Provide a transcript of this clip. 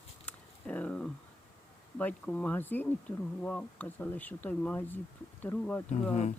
Батько в магазині торгував, казали, що той магазин торгував, торгував. Мгм.